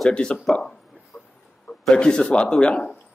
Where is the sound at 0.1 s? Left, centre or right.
Centre.